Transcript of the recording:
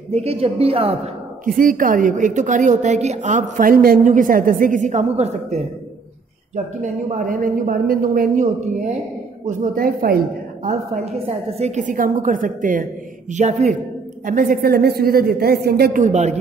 देखिए, जब भी आप किसी कार्य को, एक तो कार्य होता है कि आप फाइल मेन्यू की सहायता से किसी काम को कर सकते हैं। जो आपकी मेन्यू बार है, मेन्यू बार में दो मेन्यू होती है, उसमें होता है फाइल। आप फाइल की सहायता से किसी काम को कर सकते हैं, या फिर MS Excel हमें सुविधा देता है standard tool bar की।